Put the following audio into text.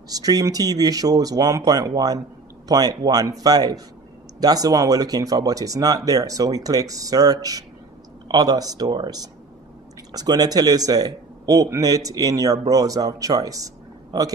Stream TV shows 1.1.15. That's the one we're looking for, but it's not there. So we click search other stores. It's going to tell you, say, open it in your browser of choice.